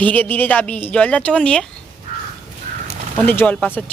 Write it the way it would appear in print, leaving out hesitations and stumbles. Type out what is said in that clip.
ধীরে ধীরে যাবি, জল যাচ্ছে ওখান দিয়ে, ওখান দিয়ে জল পাস হচ্ছে।